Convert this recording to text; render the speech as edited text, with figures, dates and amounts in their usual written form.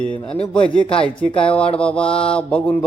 आणि भजी खायची काय वाट बाबा बघून.